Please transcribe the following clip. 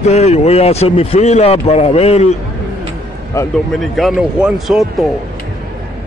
Yo voy a hacer mi fila para ver al dominicano Juan Soto.